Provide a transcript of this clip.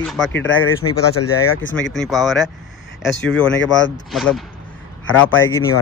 बाकी drag race में ही पता चल जाएगा किसमें कितनी पावर है। SUV होने के बाद मतलब हरा पाएगी नहीं।